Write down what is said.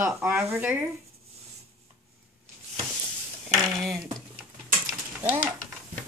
Arbiter. And that.